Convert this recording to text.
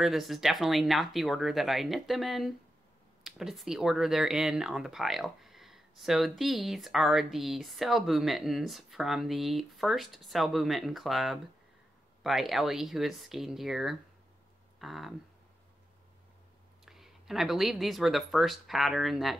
This is definitely not the order that I knit them in, but it's the order they're in on the pile. So these are the Selbu mittens from the first Selbu Mitten Club by Ellie, who is Skein Deer. And I believe these were the first pattern that